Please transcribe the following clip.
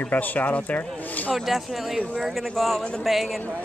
Your best shot out there? Oh, definitely. We're going to go out with a bang and